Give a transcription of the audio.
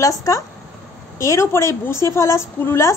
Mollusca, এর ওপরে বুসেফালাস কুলুলাস।